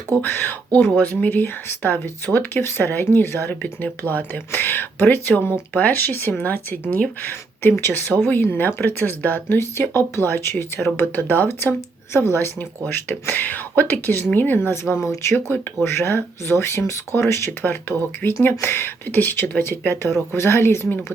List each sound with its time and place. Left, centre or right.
0.2 s speech: left
3.5 s speech: left
15.0 s speech: left
17.6 s speech: left